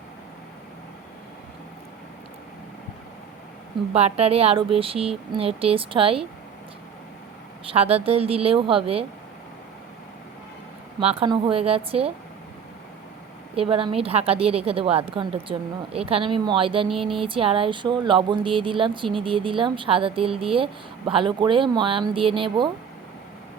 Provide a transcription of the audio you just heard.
বাটারে আরও বেশি টেস্ট হয়, সাদা তেল দিলেও হবে। মাখানো হয়ে গেছে। এবার আমি ঢাকা দিয়ে রেখে দেবো আধ ঘন্টার জন্য। এখানে আমি ময়দা নিয়ে নিয়েছি 250, লবণ দিয়ে দিলাম, চিনি দিয়ে দিলাম, সাদা তেল দিয়ে ভালো করে ময়াম দিয়ে নেব।